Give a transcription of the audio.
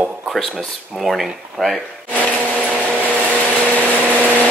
Christmas morning, right?